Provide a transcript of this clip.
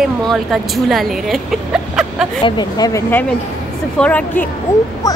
Mall का झूला ले रहे हैं। Haven haven haven, Sephora के ऊपर।